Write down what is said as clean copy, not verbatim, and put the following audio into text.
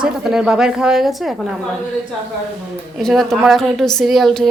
তাতানের বাবার খাওয়া হয়ে গেছে, এখন আমরা। এছাড়া তোমার এখন একটু সিরিয়াল।